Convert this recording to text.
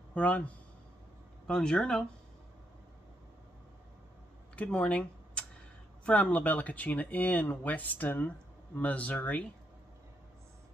We're on. Buongiorno. Good morning. From La Bella Cucina in Weston, Missouri.